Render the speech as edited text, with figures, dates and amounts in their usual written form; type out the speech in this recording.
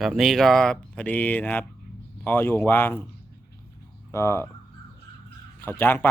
ครับนี่ก็พอดีนะครับ พออยู่ว่าง ก็ เขาจ้าง